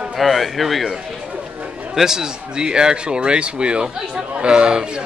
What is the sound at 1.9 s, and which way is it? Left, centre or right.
Speech, centre.